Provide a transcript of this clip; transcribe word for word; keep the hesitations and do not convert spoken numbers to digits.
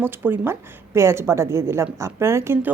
পরিমাণ পেঁয়াজ বাটা দিয়ে দিলাম। আপনারা কিন্তু।